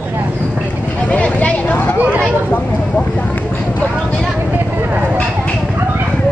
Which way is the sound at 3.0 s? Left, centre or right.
Left.